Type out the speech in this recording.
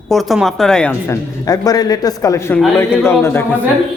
প্রথম আপনারাই আনছেন। একবারে লেটেস্ট কালেকশনগুলোই কিন্তু আমরা দেখাচ্ছি।